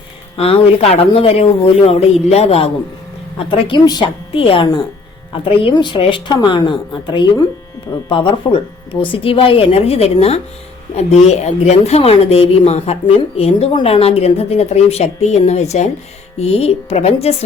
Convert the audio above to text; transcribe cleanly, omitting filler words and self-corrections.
ആ ഒരു കടന്നുവരവ് പോലും അവിടെ ഇല്ലാതാകും. അത്രയ്ക്കും ശക്തിയാണ്, അത്രയും ശ്രേഷ്ഠമാണ്, അത്രയും പവർഫുൾ പോസിറ്റീവായ എനർജി തരുന്ന ഗ്രന്ഥമാണ് ദേവി മാഹാത്മ്യം. എന്തുകൊണ്ടാണ് ആ ഗ്രന്ഥത്തിന് അത്രയും ശക്തി എന്ന് വെച്ചാൽ, ഈ പ്രപഞ്ച